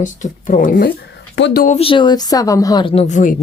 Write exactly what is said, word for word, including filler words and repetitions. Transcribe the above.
Ось тут пройми подовжили, все вам гарно видно.